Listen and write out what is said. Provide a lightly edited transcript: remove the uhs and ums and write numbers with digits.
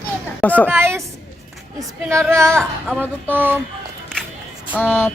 Guys, স্পিনাররা আপাতত।